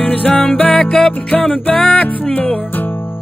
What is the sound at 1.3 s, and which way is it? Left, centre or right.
Music, left.